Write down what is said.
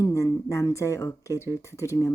있는 남자의 어깨를 두드리며.